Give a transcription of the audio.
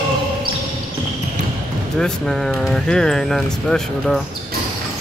This man right here ain't nothing special though.